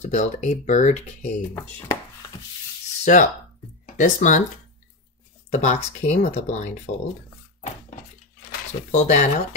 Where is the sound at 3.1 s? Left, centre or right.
Left.